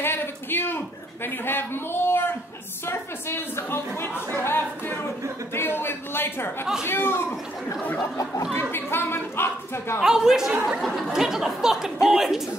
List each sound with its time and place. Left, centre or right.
0.0 s a man's voice: left
8.5 s speech: left
10.0 s a sound: centre